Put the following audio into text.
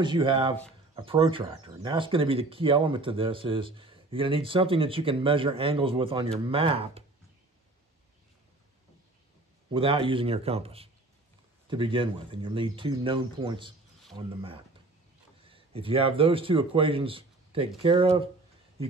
As you have a protractor, and that's going to be the key element to this, is you're going to need something that you can measure angles with on your map without using your compass to begin with, and you'll need two known points on the map. If you have those two equations taken care of, you